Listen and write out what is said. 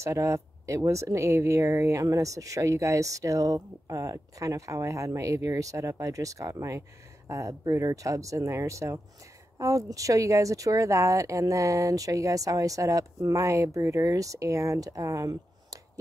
Set up. It was an aviary. I'm going to show you guys still kind of how I had my aviary set up. I just got my brooder tubs in there, so I'll show you guys a tour of that and then show you guys how I set up my brooders and